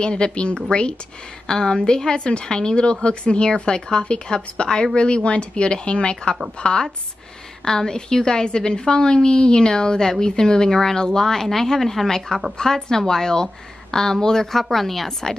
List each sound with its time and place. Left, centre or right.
0.0 s a woman's voice: left
1.5 s a woman's voice: left
3.7 s a woman's voice: left
4.1 s a woman's voice: left
7.6 s a woman's voice: left
14.5 s a woman's voice: centre